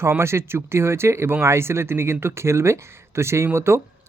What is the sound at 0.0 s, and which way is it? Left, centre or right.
Speech, right.